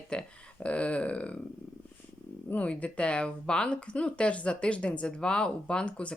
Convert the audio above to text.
Ну, йдете в банк, ну, теж за тиждень, за два у банку.